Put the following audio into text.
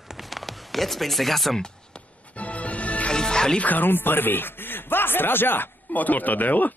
Сега съм Халиф Харун първи. Стража! Мортадела?